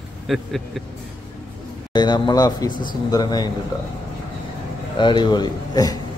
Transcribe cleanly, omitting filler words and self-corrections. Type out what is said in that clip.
നമ്മളെ ഓഫീസ് സുന്ദരനായിട്ട് അടിപൊളി.